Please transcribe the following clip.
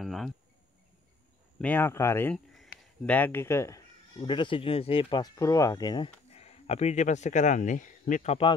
මේ ආකාරයෙන් බෑග් එක උඩට සිටිනසේ පස් පුරවාගෙන අපි ඊට පස්සේ කරන්නේ මේ කපා.